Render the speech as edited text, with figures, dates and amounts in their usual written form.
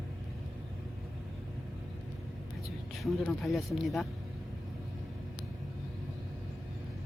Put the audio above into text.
아주 주렁주렁 달렸습니다.